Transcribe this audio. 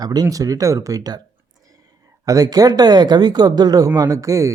அப்படின்னு சொல்லிட்டு அவர் போயிட்டார். அதை கேட்ட கவிக்கோ அப்துல் ரஹ்மானுக்கு